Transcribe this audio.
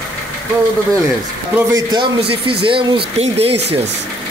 Tudo beleza. Aproveitamos e fizemos pendências.